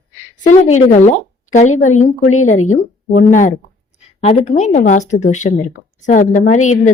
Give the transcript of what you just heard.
சில வீடுகள்ல கழிவறையும் குளியலறையும் ஒன்னா இருக்கும். அதுக்குமே இந்த வாஸ்து தோஷம் இருக்கும். ஸோ அந்த மாதிரி இருந்த.